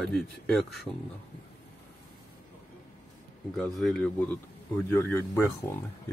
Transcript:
Ходить экшен, нахуй. Газели будут выдергивать бэхлоны.